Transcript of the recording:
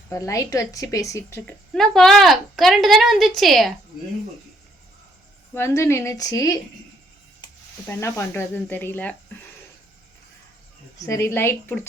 Light வச்சு பேசிகிட்டு இருக்கு. என்னப்பா, கரண்ட் தானே வந்துச்சு, வந்து நின்றுச்சு. இப்போ என்ன பண்ணுறதுன்னு தெரியல. சரி, லைட் பிடிச்சி.